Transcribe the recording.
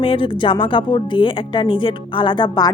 জামা কাপড় দিয়ে একটা নিজের আলাদা বাড়ি।